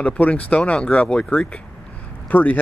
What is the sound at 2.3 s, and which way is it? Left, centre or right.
Speech, left.